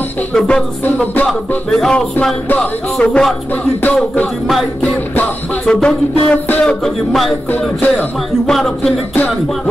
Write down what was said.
The brothers from the block, they all slang rock. So watch where you go, cause you might get popped. So don't you dare fail, cause you might go to jail. You wind up in the county.